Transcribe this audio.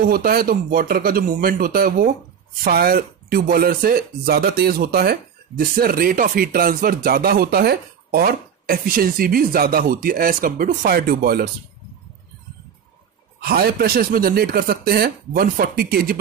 होता है तो वाटर का जो मूवमेंट होता है वो fire tube boiler से ज्यादा तेज होता है, जिससे rate of heat transfer ज्यादा होता है और एफिशिएंसी भी ज्यादा होती है as compare to fire tube boilers. High pressure इसमें जनरेट कर सकते हैं 140 kg।